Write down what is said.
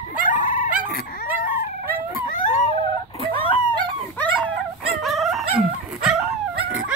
(no speech)